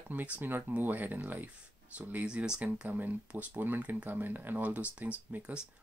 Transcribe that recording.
Makes me not move ahead in life. So laziness can come in, postponement can come in, and all those things make us